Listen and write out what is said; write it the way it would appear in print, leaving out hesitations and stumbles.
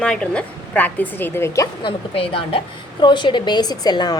നന്നായിട്ടൊന്ന് പ്രാക്ടീസ് ചെയ്ത് വെക്കാം. നമുക്കിപ്പോൾ ഏതാണ്ട് ക്രോഷ്യയുടെ ബേസിക്സ് എല്ലാം.